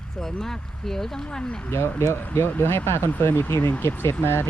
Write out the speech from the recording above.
สวยมากเขียวทั้งวันเนี่ย เดี๋ยวให้ป้า confirm อีกทีหนึ่งเก็บเสร็จมา